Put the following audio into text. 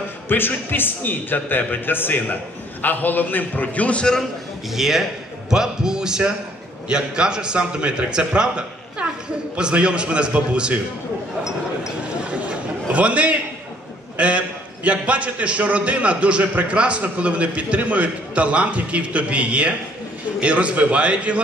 Пишуть пісні для тебе, для сина. А головним продюсером є бабуся, як каже сам Дмитрик. Це правда? Так. Познайомиш мене з бабусею. Вони, як бачите, що родина дуже прекрасна, коли вони підтримують талант, який в тобі є, і розвивають його.